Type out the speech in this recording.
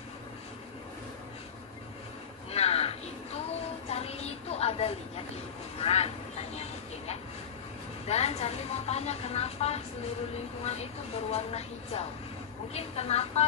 Nah, itu Charlie itu ada lihat lingkungan katanya mungkin ya. Dan Charlie mau tanya kenapa seluruh lingkungan itu berwarna hijau. Mungkin kenapa.